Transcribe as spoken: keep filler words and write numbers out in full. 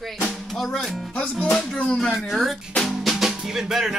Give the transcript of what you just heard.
Great. All right. How's it going, drummer man Eric? Even better now.